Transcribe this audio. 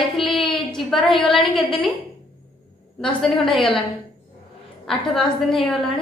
ଯାଇଥିଲି, ଯିବାର ହେଇଗଲାଣି କେତେ ଦିନ, 10 ଦିନ ଖଣ୍ଡେ ହେଇଗଲାଣି, 8-10 ଦିନ ହେଇଗଲାଣି।